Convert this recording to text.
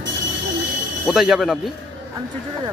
কোথায় যাবেন আপনি? আমি চুঁচুড়া।